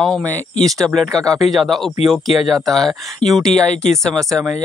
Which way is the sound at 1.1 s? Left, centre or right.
Right.